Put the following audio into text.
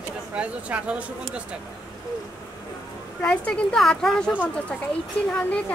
এটার প্রাইস হচ্ছে 1850 টাকা। প্রাইসটা কিন্তু 1850 টাকা, 1800।